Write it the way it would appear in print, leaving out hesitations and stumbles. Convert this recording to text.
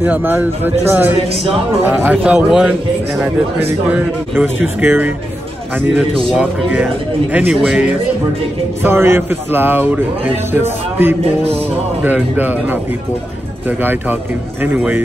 That matters. I tried. I fell once and I did pretty good. It was too scary. I needed to walk again. Anyways, sorry if it's loud. It's just people, not people, the guy talking. Anyways.